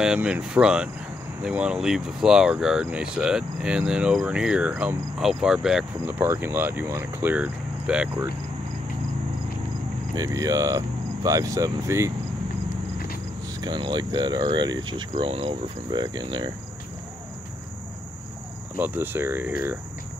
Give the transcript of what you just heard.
I'm in front. They want to leave the flower garden, they said. And then over in here, how far back from the parking lot do you want it cleared backward? Maybe 5-7 feet. It's kind of like that already. It's just growing over from back in there. How about this area here?